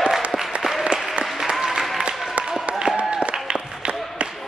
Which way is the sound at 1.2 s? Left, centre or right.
Centre.